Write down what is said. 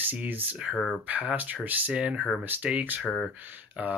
Sees her past, her sin, her mistakes, her